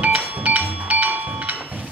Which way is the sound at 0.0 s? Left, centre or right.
Right.